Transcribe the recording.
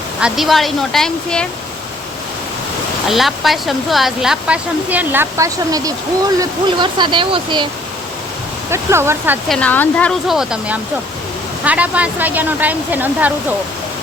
આ દિવાળીનો ટાઈમ છે. લાભ પાશમ જો, આજ લાભ પાશમ છે ને લાભ પાશમ દી ફૂલ ફૂલ વરસાદ આવ્યો છે. કેટલો વરસાદ છે ને આ અંધારું જોવો તમે, આમ જો 5:30 વાગ્યાનો ટાઈમ છે ને અંધારું જોવો.